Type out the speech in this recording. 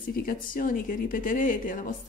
Giustificazioni che ripeterete alla vostra